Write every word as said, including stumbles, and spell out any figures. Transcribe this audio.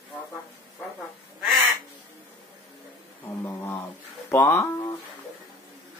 Ngomong apa?